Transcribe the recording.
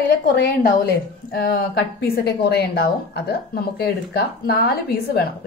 കുറേ ഉണ്ടാവും അല്ലേ, കട്ട് പീസൊക്കെ കുറേ ഉണ്ടാവും. അത് നമുക്ക് എടുക്കാം. 4 പീസ് വേണം.